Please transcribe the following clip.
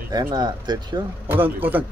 Ένα τέτοιο. Όταν